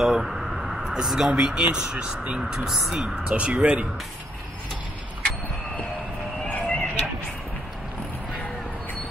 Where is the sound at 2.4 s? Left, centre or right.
Centre.